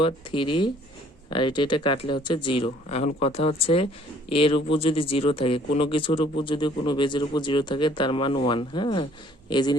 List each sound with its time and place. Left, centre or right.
0.0 s speech: left